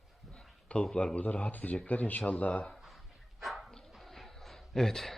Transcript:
Tavuklar burada rahat edecekler inşallah. Evet.